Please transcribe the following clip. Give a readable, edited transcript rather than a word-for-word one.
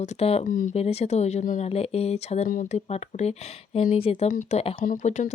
রোদটা বেড়েছে তো ওই জন্য, নাহলে এই ছাদের মধ্যে পাট করে নিয়ে যেতাম। তো এখনও পর্যন্ত।